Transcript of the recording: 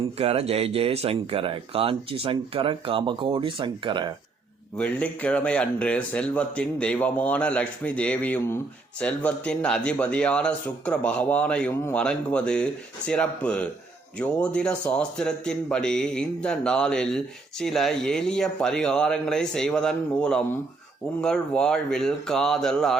சங்கர ஜெய ஜெய சங்கர, காஞ்சி சங்கர, காமகோடி சங்கர. வெள்ளிக்கிழமை அன்று செல்வத்தின் தெய்வமான லக்ஷ்மி தேவியும் செல்வத்தின் அதிபதியான சுக்கிர பகவானையும் வணங்குவது சிறப்பு. ஜோதிட சாஸ்திரத்தின்படி இந்த நாளில் சில எளிய பரிகாரங்களை செய்வதன் மூலம் உங்கள் வாழ்வில் காதல்.